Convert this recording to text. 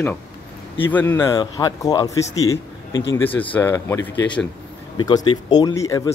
Even hardcore Alfisti thinking this is a modification, because they've only ever